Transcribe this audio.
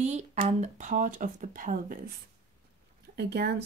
And part of the pelvis. Again,